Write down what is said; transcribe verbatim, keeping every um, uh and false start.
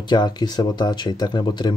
Foťáky se otáčejí tak, nebo trim.